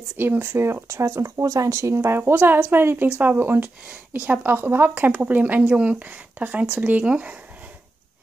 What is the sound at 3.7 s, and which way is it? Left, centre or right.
Speech, centre.